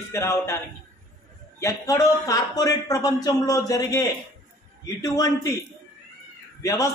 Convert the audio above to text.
తీసుకురావటానికి ఎక్కడో కార్పొరేట్ ప్రపంచంలో జరిగే ఇటువంటి వ్యవస్థ.